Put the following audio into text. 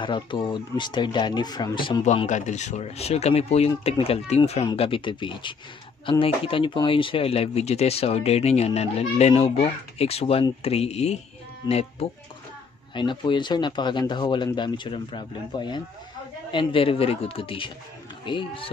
Araw to Mr. Danny from Zamboanga del Sur. Sir, kami po yung technical team from Gabito PH. Ang nakikita niyo po ngayon, sir, ay live video test sa order ninyo na Lenovo X13e netbook. Ayun na po yun, sir. Napakaganda ho. Walang damage, walang problem po. Ayan. And very, very good condition. Okay. So,